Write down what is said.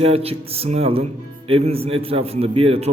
Çıktısını alın. Evinizin etrafında bir yere